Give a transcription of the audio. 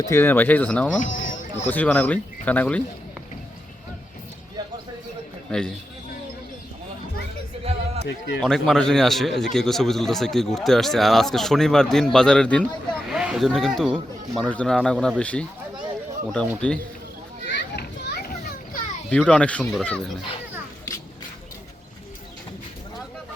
থেকে বাইসে যাইতেছে না মামা, কচুরি পানাগুলি ফেনাগুলি। এই যে অনেক মানুষজনই আসে, এই যে কেউ কেউ ছবি তুলতেছে, কেউ ঘুরতে আসছে। আর আজকে শনিবার দিন, বাজারের দিন, এই জন্য কিন্তু মানুষজনের আনাগোনা বেশি। মোটামুটি ভিউটা অনেক সুন্দর আসলে এখানে।